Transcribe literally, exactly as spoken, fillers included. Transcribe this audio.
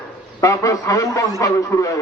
তারপরে sound box বাজা শুরু হয়ে।